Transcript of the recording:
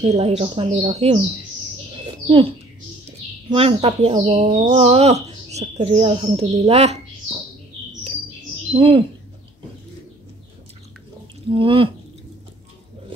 Bismillahirrahmanirrahim. Mantap ya Allah. Seger ya, alhamdulillah.